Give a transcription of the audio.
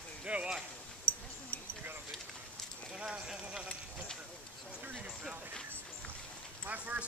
Yeah, why? You got on base. My first.